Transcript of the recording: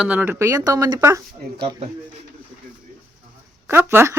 ಅಂದ ನೋಡ್ರಿಪ್ಪ, ಏನು ತೊಗೊಂಬಂದಿಪ್ಪ? ಕಪ್ಪ. ಕಪ್ಪ.